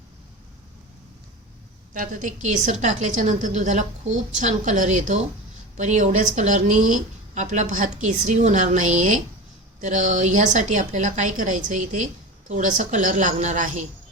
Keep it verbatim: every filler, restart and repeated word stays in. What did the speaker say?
तर आता ते केसर टाकल्याच्या नंतर दुधाला खूप छान कलर येतो, पण एवढ्याच कलरनी आपला भात केसरी होणार नाही आहे. तर ह्यासाठी आपल्याला काय करायचं, इथे थोडासा कलर लागणार आहे.